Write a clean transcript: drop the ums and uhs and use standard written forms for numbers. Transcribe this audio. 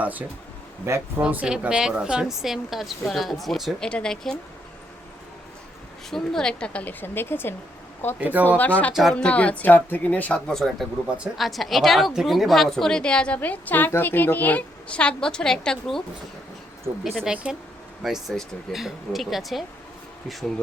আছে, back front same কাজ করা আছে। Back front same কাজ করা আছে। এটা দেখেন, সুন্দর একটা কালেকশন, দেখেছেন কত সোবার এটাও আপনার 4 সাথে ওড়নাও আছে। থেকে 4 থেকে নিয়ে 7 বছর একটা গ্রুপ আছে। আবার আচ্ছা, এটারও গ্রুপ 8 থেকে নিয়ে 12 বছর ভাগ করে group। দেয়া যাবে, 4 থেকে তিনটা তিন নিয়ে 7 বছর একটা গ্রুপ। এটা 24 size, দেখেন। 22 সাইজটা কি এটা মূলত। ঠিক আছে। কি সুন্দর।